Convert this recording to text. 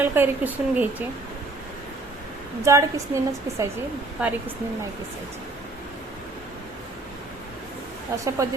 कैरी किसून घ्यायची. जाड किसणीनंच किसायची, बारीक किसणीनं नाही किसायची. अशा पद्धतीने.